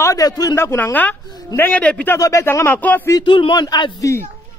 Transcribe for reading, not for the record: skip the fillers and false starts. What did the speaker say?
Odétruire ndako na nga, ndenge député azobeta nga makofi, tout le monde a vu.